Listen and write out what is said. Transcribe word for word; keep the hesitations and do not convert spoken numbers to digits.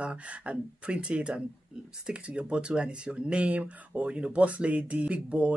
And print it and stick it to your bottle and it's your name, or, you know, boss lady, big boy.